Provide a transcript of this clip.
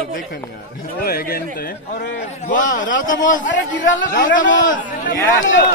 देखा नहीं यार। वो है गेंद तो है। वाह रावता बॉस, अरे गिरा लो, रावता बॉस।